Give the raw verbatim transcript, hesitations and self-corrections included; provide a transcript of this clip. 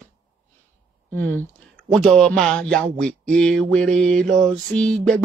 Wọ́n jọ máa ya wèrè lọ sí gbẹ́gbẹ́.